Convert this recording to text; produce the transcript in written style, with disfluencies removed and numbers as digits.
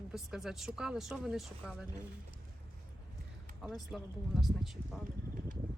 Би сказати, шукали, що вони шукали, не. Але, слава Богу, нас не чіпали.